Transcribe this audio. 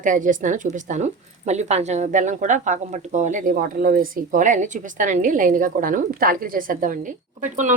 తయారు చేస్తున్నాను చూపిస్తాను. మళ్ళీ బెల్లం కూడా పాకం పట్టుకోవాలి, అది వాటర్లో వేసుకోవాలి, అన్నీ చూపిస్తానండి లైన్గా కూడాను. తాలికలు చేసేద్దామండి. పెట్టుకున్నాం.